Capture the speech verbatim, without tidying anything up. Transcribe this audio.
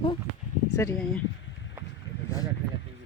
સરી અહીંયા.